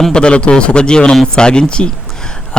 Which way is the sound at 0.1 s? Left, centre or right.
Left.